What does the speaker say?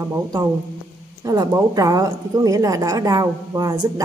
Bảo tồn. Đó là bổ trợ thì có nghĩa là đỡ đầu và giúp đỡ.